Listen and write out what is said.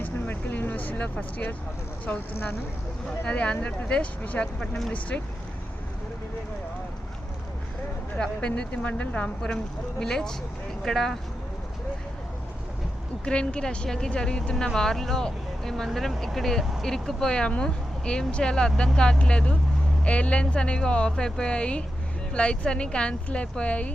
National medical యూనివర్సిటీలో first year చదువుతున్నాను. అది ఆంధ్రప్రదేశ్, విశాఖపట్నం డిస్ట్రిక్ట్, పెందుర్తి మండల్, రాంపురం విలేజ్. ఇక్కడ ఉక్రెయిన్కి రష్యాకి జరుగుతున్న వార్లో మేమందరం ఇక్కడ ఇరుక్కుపోయాము. ఏం చేయాలో అర్థం కావట్లేదు. ఎయిర్లైన్స్ అనేవి ఆఫ్ అయిపోయాయి, ఫ్లైట్స్ అన్నీ క్యాన్సిల్ అయిపోయాయి.